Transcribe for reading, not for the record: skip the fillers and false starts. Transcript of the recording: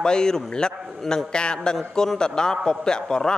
បីរំលឹកនឹងការដឹងគុណទៅដល់បុព្វបុរស។